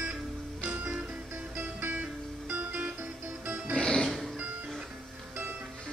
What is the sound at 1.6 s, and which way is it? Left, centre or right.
Music, right.